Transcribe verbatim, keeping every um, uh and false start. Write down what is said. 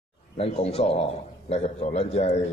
咱公所吼来协助咱遮的。